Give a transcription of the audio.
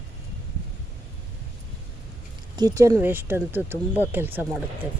Kitchen waste ಅಂತೂ ತುಂಬ ಕೆಲಸ ಮಾಡುತ್ತೆ.